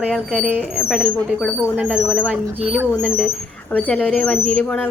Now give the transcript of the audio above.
കുറേ ആൾക്കാർ പെഡൽ ബോട്ടിൽ കൂടെ പോകുന്നുണ്ട്, അതുപോലെ വഞ്ചിയിൽ പോകുന്നുണ്ട്. അപ്പോൾ ചിലവർ വഞ്ചിയിൽ പോണ.